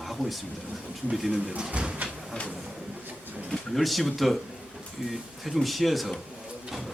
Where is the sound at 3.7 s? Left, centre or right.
Centre.